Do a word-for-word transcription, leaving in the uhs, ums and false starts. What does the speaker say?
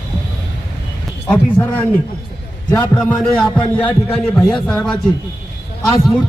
ऑफिसरांनी ज्याप्रमाणे आपण या ठिकाणी भैया साहेबाची आज मूर्ती.